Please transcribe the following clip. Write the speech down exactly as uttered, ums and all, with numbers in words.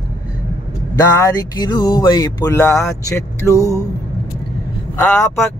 దారికి వైపులా చెట్లు, ఆ పక్క.